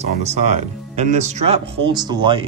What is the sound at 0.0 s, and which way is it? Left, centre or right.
Speech, right.